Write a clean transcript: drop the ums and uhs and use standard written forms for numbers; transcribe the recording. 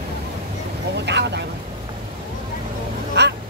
我會搞個大佢。啊！